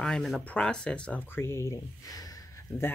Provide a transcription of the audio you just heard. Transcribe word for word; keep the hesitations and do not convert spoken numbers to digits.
I'm in the process of creating that.